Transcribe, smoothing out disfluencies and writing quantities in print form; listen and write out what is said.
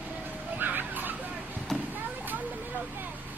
Now we go in the middle again.